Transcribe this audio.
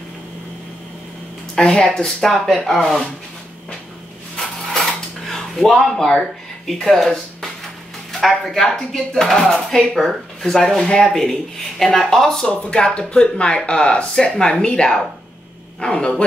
I had to stop at Walmart because I forgot to get the paper because I don't have any. And I also forgot to put my set my meat out. I don't know what.